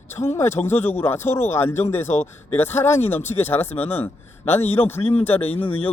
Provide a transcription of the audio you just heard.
정말 정서적으로 서로가 안정돼서 내가 사랑이 넘치게 자랐으면은 나는 이런 불립문자를 읽는 능력을.